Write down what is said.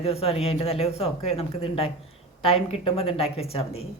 ദിവസം അല്ലെങ്കിൽ അതിന്റെ തലേ ദിവസമൊക്കെ നമുക്കിത് ടൈം കിട്ടുമ്പോൾ ഇത് ഉണ്ടാക്കി വെച്ചാൽ മതി.